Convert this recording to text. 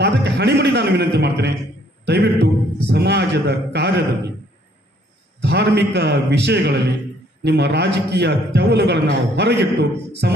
ಅದಕ್ಕೆ ಹಣಿಮಣಿ ನಾನು ವಿನಂತಿ ಮಾಡ್ತೇನೆ, ದಯವಿಟ್ಟು ಸಮಾಜದ ಕಾರ್ಯದಲ್ಲಿ, ಧಾರ್ಮಿಕ ವಿಷಯಗಳಲ್ಲಿ ನಿಮ್ಮ ರಾಜಕೀಯ ತೆವಲುಗಳನ್ನು ಹೊರಗಿಟ್ಟು.